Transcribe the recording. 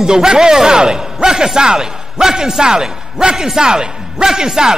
The world. Reconciling, reconciling, reconciling, reconciling, reconciling.